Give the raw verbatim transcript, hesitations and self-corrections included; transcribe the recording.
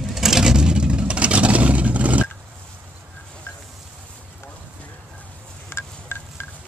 (no speech)